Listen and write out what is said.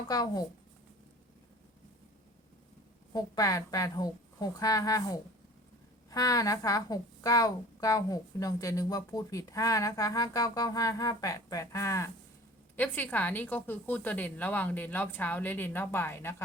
96 6886 6556 5นะคะ6996พี่น้องจะนึกว่าพูดผิด5นะคะ5995 5885 FC ขานี่ก็คือคู่ตัวเด่นระหว่างเด่นรอบเช้าและเด่นรอบบ่ายนะคะ